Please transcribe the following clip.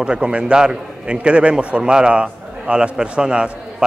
Recomendar en qué debemos formar a las personas.